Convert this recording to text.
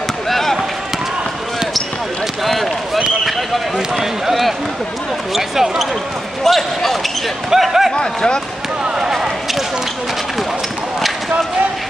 Come on, Jeff.